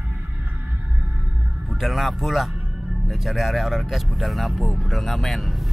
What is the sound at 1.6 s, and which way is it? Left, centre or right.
Speech, centre.